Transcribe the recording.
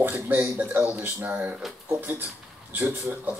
Mocht ik mee met elders naar Kopwit, Zutphen, had